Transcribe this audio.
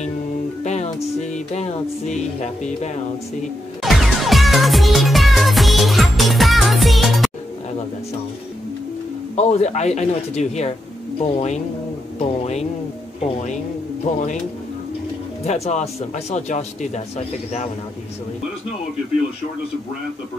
Bouncy, bouncy, happy bouncy. Bouncy, bouncy, happy bouncy. I love that song. Oh, I know what to do here. Boing, boing, boing, boing. That's awesome. I saw Josh do that, so I figured that one out easily. Let us know if you feel a shortness of breath, a